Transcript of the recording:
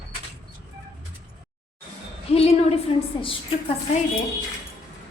ಇಲ್ಲಿ ನೋಡಿ ಫ್ರೆಂಡ್ಸ್, ಎಷ್ಟು ಕಸ ಇದೆ.